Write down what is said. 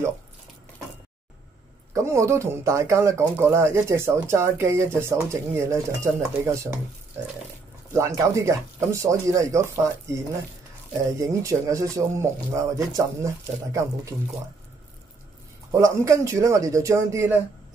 肉。咁我都同大家咧講過啦，一隻手揸機，一隻手整嘢咧，就真係比較上難搞啲嘅。咁所以咧，如果發現咧影像有少少蒙啊或者震咧，就大家唔好見怪。好啦，咁跟住咧，我哋就將啲咧。